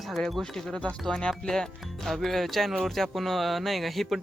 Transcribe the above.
सगळ्या गोष्टी करत असतो. आणि आपल्या चॅनलवरती आपण नाही का हे पण.